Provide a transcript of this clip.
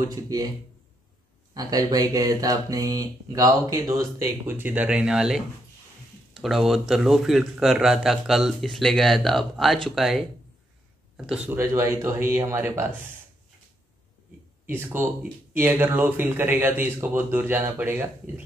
हो चुकी है। आकाश भाई गए था अपने गांव के दोस्त है कुछ इधर रहने वाले, थोड़ा बहुत तो लो फील कर रहा था कल, इसलिए गया था, अब आ चुका है। तो सूरज भाई तो है ही हमारे पास। इसको ये अगर लो फील करेगा तो इसको बहुत दूर जाना पड़ेगा।